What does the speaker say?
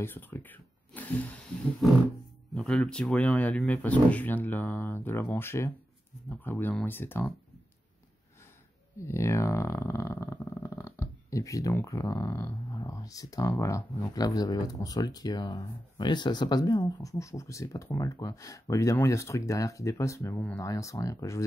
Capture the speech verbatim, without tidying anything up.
Avec ce truc. Donc là, le petit voyant est allumé parce que je viens de la, de la brancher. Après, au bout d'un moment, il s'éteint. Et, euh, et puis donc, euh, alors il s'éteint, voilà. Donc là, vous avez votre console qui, euh, vous voyez, ça, ça passe bien, hein. Franchement, je trouve que c'est pas trop mal, quoi. Bon, évidemment, il y a ce truc derrière qui dépasse, mais bon, on n'a rien sans rien, quoi. Je vous